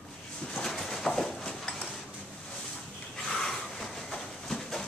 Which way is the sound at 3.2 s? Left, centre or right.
Centre.